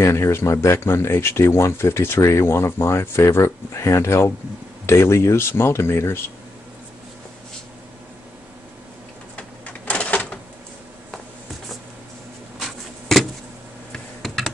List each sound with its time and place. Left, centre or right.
0.0 s speech: left
9.4 s printer: left
12.5 s a sound: centre
14.2 s computer keyboard: centre